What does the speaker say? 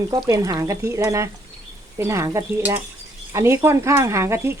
ก็เป็นหางกะทิแล้วนะ เป็นหางกะทิแล้ว อันนี้ค่อนข้างหางกะทิ